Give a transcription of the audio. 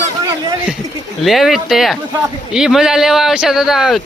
લેવી જ તે. ઈ મજા લેવા આવશે તો.